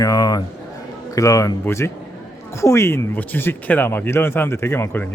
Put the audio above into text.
그런 뭐지? 코인, 뭐 주식해라 막 이런 사람들 되게 많거든요.